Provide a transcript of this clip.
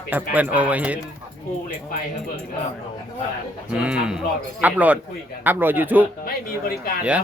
Apple overheat ภูเหล็กไฟระเบิดครับ Upload YouTube. ไม่มีบริการ Yeah.